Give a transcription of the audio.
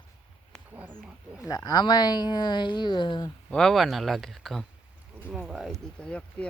એટલે આમાં વાવવાના લાગે ઘઉં. વાવી દીધા એક.